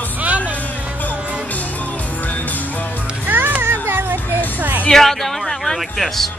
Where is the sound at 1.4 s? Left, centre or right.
Left.